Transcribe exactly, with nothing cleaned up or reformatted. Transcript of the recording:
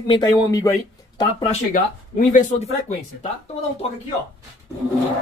Aí um amigo aí, tá? Pra chegar um inversor de frequência, tá? Então vou dar um toque aqui, ó.